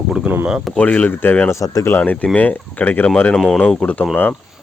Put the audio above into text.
கொடுக்கணும்னா கோழிகளுக்கு தேவையான சத்துக்கள் அனைத்துமே கிடைக்கிற மாதிரி நம்ம உணவு கொடுத்தோம்னா.